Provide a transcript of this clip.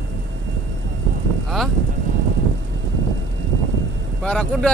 Hah? Barakuda.